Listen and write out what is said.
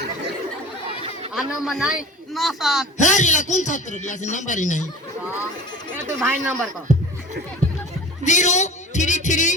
আর number নাই? না sir. হ্যাঁ, এলা কোন ছাত্র ক্লাসের নাম্বারই নাই। এ তোর ভাইয়ের নাম্বার কর। 033।